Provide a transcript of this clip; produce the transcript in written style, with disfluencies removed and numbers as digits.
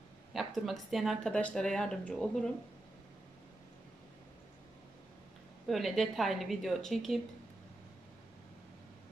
Yaptırmak isteyen arkadaşlara yardımcı olurum. Böyle detaylı video çekip.